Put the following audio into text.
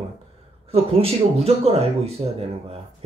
그래서 공식은 무조건 알고 있어야 되는 거야.